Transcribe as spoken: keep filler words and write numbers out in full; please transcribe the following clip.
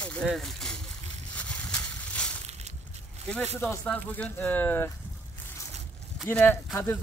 Evet. Kıymetli dostlar, bugün e, yine Kadir